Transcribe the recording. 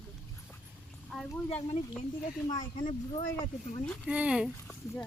আর ওই দেখ মানে ভেন্ডি গেছে মা, এখানে বুড়ো হয়ে গেছে তো মানে। হ্যাঁ।